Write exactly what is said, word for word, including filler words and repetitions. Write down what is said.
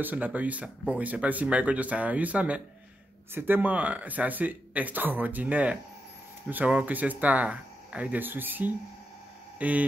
Jackson n'a pas eu ça. Bon, je ne sais pas si Michael Jackson a eu ça, mais c'est tellement, c'est assez extraordinaire. Nous savons que cette star a eu des soucis et